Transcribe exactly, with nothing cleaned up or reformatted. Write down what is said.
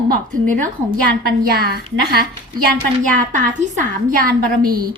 บอกถึงในเรื่องของญาณปัญญานะคะญาณปัญญาตาที่ สาม ญาณบารมี